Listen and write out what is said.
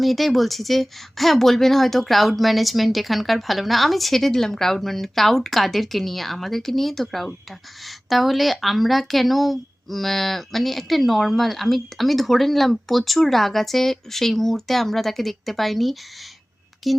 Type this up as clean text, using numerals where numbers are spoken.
আমি এটাই বলছি যে হ্যাঁ, বলবেন হয়তো ক্রাউড ম্যানেজমেন্ট এখানকার ভালো না। আমি ছেড়ে দিলাম ক্রাউড কাদেরকে নিয়ে, আমাদেরকে নিয়েই তো ক্রাউডটা। তাহলে আমরা কেন মানে একটা নর্মাল, আমি আমি ধরে নিলাম প্রচুর রাগ আছে, সেই মুহূর্তে আমরা তাকে দেখতে পাইনি। কিন্তু।